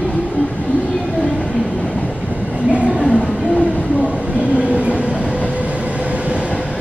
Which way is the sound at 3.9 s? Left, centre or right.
Right.